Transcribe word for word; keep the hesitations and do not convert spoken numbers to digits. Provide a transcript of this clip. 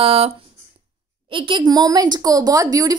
एक एक मोमेंट को बहुत ब्यूटीफुल।